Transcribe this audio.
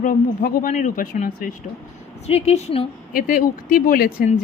ভগবানের উপাসনা শ্রেষ্ঠ। শ্রীকৃষ্ণ এতে উক্তি বলেছেন।